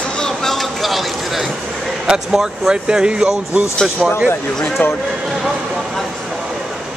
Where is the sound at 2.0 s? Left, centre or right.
Centre.